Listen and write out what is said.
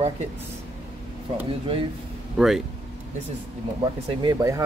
Brackets, front wheel drive. Right. This is the mount brackets I made, but I